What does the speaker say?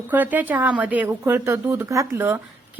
उकळत्या चहामध्ये उकळतं दूध घातलं.